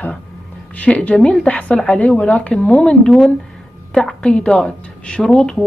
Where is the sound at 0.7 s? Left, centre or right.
Centre.